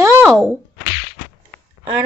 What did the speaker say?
No. I